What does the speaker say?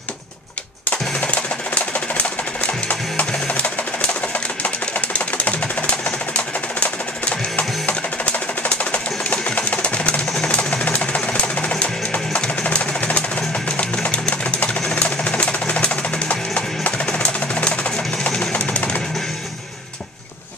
(no speech)